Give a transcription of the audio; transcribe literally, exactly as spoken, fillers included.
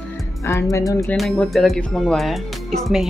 And मैंने उनके लिए ना एक बहुत प्यारा गिफ्ट मंगवाया है। इसमें।